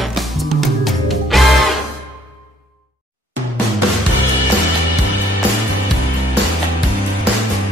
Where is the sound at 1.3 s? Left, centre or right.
Centre.